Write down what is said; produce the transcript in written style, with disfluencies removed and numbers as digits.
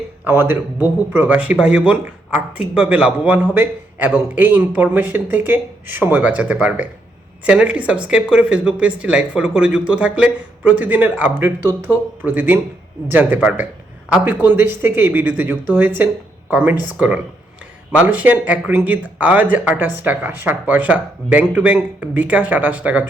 আমাদের বহু প্রবাসী ভাই বোন আর্থিকভাবে লাভবান হবে এবং এই ইনফরমেশন থেকে সময় বাঁচাতে পারবে। চ্যানেলটি সাবস্ক্রাইব করে ফেসবুক পেজটি লাইক ফলো করে যুক্ত থাকলে প্রতিদিনের আপডেট তথ্য প্রতিদিন জানতে পারবেন। আপনি কোন দেশ থেকে এই ভিডিওতে যুক্ত হয়েছেন কমেন্টস করুন। মালয়েশিয়ান এক রিঙ্গিত আজ 28 টাকা 60 পয়সা, bank to bank বিকাশ 28 টাকা।